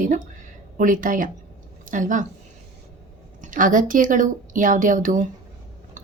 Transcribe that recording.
ಏನು? ಉಳಿತಾಯ ಅಲ್ವಾ? ಅಗತ್ಯಗಳು ಯಾವ್ದ್ಯಾವುದು?